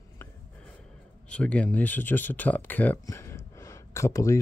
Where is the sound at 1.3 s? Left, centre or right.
Centre.